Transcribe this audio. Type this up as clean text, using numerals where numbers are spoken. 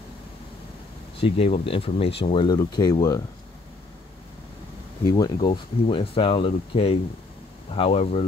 She gave up the information where Little K was. He went and found Little K, however.